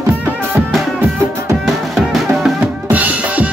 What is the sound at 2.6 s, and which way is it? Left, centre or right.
Drum, right.